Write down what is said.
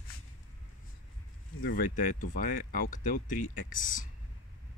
Здравейте, това е Alcatel 3X.